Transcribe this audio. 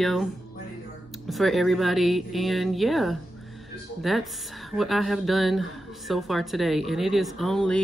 For everybody. And yeah, that's what I have done so far today. And it is only